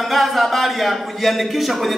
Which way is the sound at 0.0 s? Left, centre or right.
Centre.